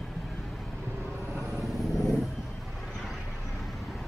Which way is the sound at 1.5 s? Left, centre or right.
Centre.